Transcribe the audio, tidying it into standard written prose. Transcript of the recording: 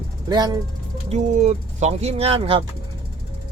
แล่นอยู่สองทีมงานครับ